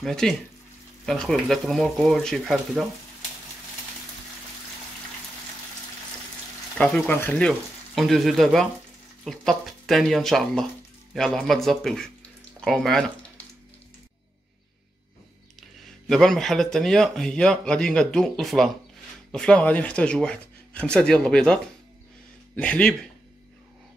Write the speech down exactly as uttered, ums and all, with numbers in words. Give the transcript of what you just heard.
سمعتي؟ كنخويو بداك المول كلشي بحال كدا صافي، وكنخليوه وندوزو دابا للطب الثانية ان شاء الله. يلا ما تزبيوش، بقاو معنا. دابا المرحلة الثانية هي غادي نقادو ال flan. ال flan غادي نحتاجو واحد خمسة ديال البيضات، الحليب.